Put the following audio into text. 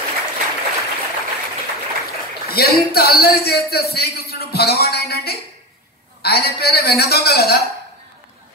ఎంత అల్లరి చేస్తే శ్రీకృష్ణుడు భగవాన్ అయినండి? ఆయన పేరే వెన్నదొంగ కదా.